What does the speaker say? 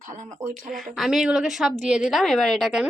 ওই থালাটা। আমি এগুলোকে সব দিয়ে দিলাম। এবার এটাকে আমি